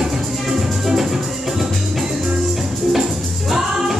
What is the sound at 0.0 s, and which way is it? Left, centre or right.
Music, centre.